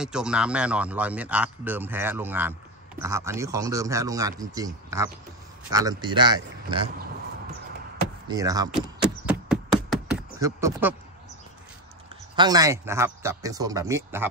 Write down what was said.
จมน้ำแน่นอนรอยเม็ดอาร์คเดิมแท้โรงงานนะครับ อันนี้ของเดิมแท้โรงงานจริง ๆ นะครับ การันตีได้นะ นี่นะครับ ปึ๊บปึ๊บปึ๊บ ข้างในนะครับจะเป็นโซนแบบนี้นะครับ